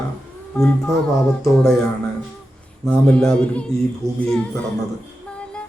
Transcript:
ഉത്ഭവപാപത്തോടെയാണ് നാം എല്ലാവരും ഈ ഭൂമിയിൽ പിറന്നത്.